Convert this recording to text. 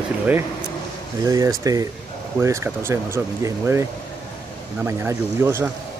Siloé, mediodía de este jueves 14 de marzo de 2019, una mañana lluviosa.